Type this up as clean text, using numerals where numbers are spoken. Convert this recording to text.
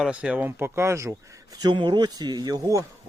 Зараз я вам покажу. В цьому році його.